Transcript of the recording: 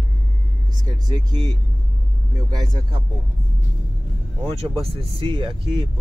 Isso quer dizer que meu gás acabou. Ontem eu abasteci aqui.